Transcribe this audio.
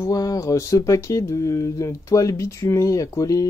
Voir ce paquet de toiles bitumées à coller.